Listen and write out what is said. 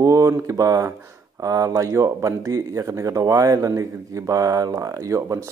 Bun kiba la ïoh ban dih ïa kane ka dawai lane kiba la ïoh ban.